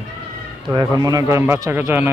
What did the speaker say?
তো এখন মনে করেন বাচ্চা কাচ্চা।